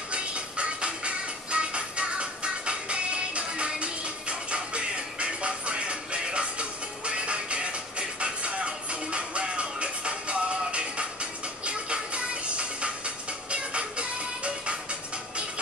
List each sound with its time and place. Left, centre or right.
0.1 s music: right